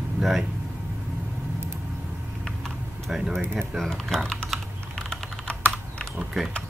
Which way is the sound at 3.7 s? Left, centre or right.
Centre.